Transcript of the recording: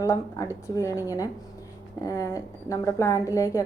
വെള്ളം അടിച്ച് വീണിങ്ങനെ നമ്മുടെ പ്ലാന്റിലേക്ക്.